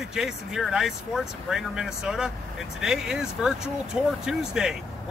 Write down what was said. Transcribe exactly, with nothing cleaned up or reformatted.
Jason here at Ice Sports in Brainerd, Minnesota, and today is Virtual Tour Tuesday.